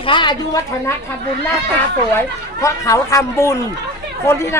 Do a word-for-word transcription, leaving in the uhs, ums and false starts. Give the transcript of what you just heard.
คะอายุวัฒนะทำบุญหน้าตาสวย เพราะเขาทำบุญ คนที่